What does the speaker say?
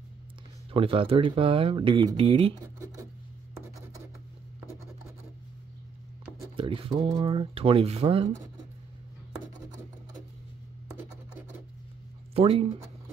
25, 35, D, 34, 21, 40.